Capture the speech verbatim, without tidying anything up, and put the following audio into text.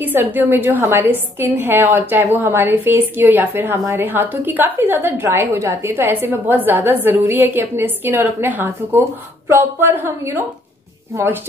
सर्दियों में जो हमारे स्किन है और चाहे वो हमारे फेस की हो या फिर हमारे हाथों की, काफी ज्यादा ड्राई हो जाती है। तो ऐसे में बहुत ज्यादा जरूरी है कि अपने स्किन और अपने हाथों को प्रॉपर हम you know moisture.